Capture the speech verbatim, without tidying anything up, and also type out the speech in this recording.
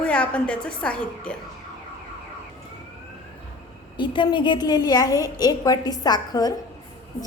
आपण त्याचं साहित्य. इथं मी घेतलेली आहे एक वाटी साखर.